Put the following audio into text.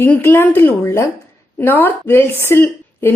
இங்கிலாந்தில் உள்ள நார்த் வேல்ஸில்.